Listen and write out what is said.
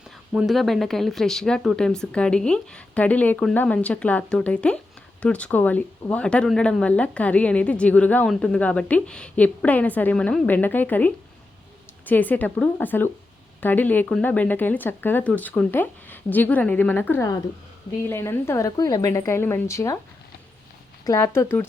ముందుగా బెండకాయలు ఫ్రెష్గా 2 టైమ్స్ కడిగి తడి లేకుండా మంచిగా క్లాత్ తోటి అయితే తుడుచుకోవాలి. వాటర్ ఉండడం వల్ల కర్రీ అనేది జిగురుగా ఉంటుంది కాబట్టి ఎప్పుడైనా సరే మనం బెండకాయ కర్రీ చేసేటప్పుడు అసలు తడి లేకుండా బెండకాయలు చక్కగా తుడుచుకుంటే జిగురు అనేది మనకు రాదు. వీలైనంత వరకు ఇలా బెండకాయలు మంచిగా క్లాత్తో.